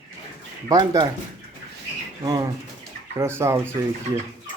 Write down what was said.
Банда. О, красавці які.